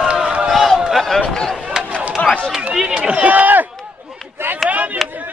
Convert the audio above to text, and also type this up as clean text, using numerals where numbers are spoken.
Oh, she's beating it.